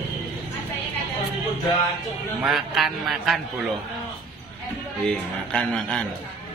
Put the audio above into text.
Makan-makan bolo. Makan-makan.